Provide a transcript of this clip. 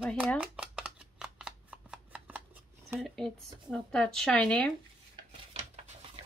Over here. So it's not that shiny.